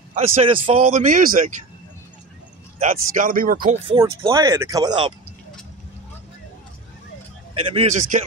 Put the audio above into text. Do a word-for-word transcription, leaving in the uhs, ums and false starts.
I say just follow the music. That's gotta be where Colt Ford's playing coming up. And the music's getting